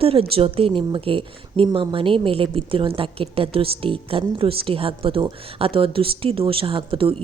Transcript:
ಅದರ ಜೊತೆ ನಿಮಗೆ ನಿಮ್ಮ ಮನೆ ಮೇಲೆ ಬಿದ್ದಿರುವಂಥ ಕೆಟ್ಟ ದೃಷ್ಟಿ, ಕಣ್ದೃಷ್ಟಿ ಆಗ್ಬೋದು ಅಥವಾ ದೃಷ್ಟಿ ದೋಷ ಆಗ್ಬೋದು.